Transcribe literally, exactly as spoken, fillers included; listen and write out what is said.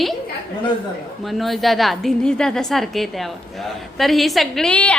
मनोज दादा. मनोज दादा, दिनेश दादा सारखे त्यावर. तर ही सगळी.